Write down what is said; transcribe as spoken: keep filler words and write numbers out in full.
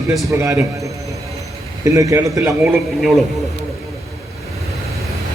നിർദ്ദേശപ്രകാരം ഇന്ന് കേരളത്തിൽ അങ്ങോളം ഇങ്ങോളം.